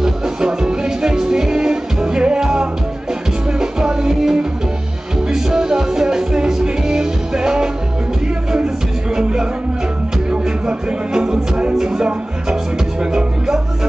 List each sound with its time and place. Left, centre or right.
0.0 s music: centre
9.1 s music: centre